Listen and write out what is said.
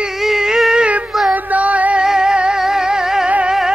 बनाए।